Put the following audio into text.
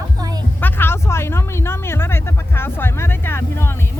ปลาขาวสอยเนาะมีเนาะแม่แล้วได้แต่ปลาขาวสอยมาได้จ้าพี่น้องนี่